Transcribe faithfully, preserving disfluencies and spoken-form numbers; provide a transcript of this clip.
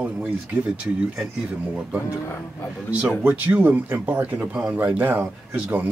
Always give it to you, and even more abundantly. I, I believe that. So what you em- embarking upon right now is going to